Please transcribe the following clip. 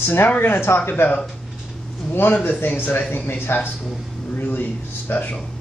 So now we're going to talk about one of the things that I think makes Haskell really special.